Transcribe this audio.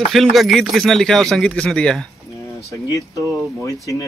Film का गीत किसने लिखा है और संगीत किसने दिया है? संगीत तो मोहित सिंह ने।